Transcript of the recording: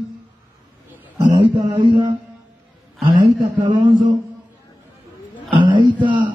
Anaita Raila, anaita Kalonzo, anaita.